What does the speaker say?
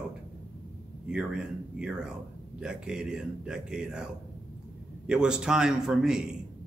Year in, year out, decade in, decade out. It was time for me.